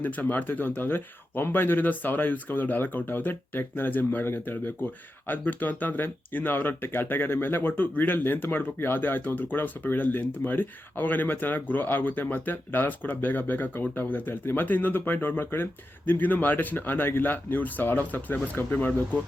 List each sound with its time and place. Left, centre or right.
0.0 s speech: left